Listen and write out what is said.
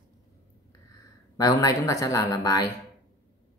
Bài hôm nay chúng ta sẽ làm là bài.